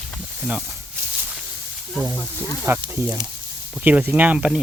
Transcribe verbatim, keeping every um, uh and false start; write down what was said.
พี่น้อง เรื่องกินผักเที่ยงบ่คิดว่าสิงามปานนี้